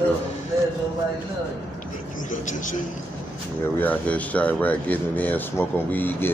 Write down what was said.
Yeah, we out here Chiraq getting it in, smoking weed, getting.